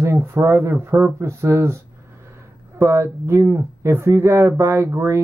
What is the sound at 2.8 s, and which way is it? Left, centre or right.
Speech, right.